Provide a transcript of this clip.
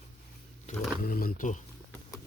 Ito, ano naman to?